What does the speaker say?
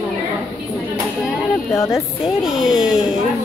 We're going to build a city.